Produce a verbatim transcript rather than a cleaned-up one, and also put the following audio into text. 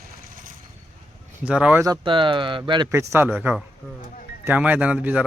जरा वायच आता बॅड पेच चालू आहे का हो? त्या मैदानात बी जरा.